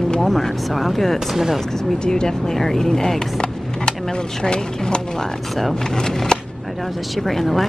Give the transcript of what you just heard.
Walmart, so I'll get some of those because we do definitely are eating eggs. And my little tray can hold a lot, so $5 is cheaper. And the